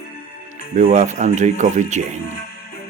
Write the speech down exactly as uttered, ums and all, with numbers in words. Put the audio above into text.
Była w Andrzejkowy dzień.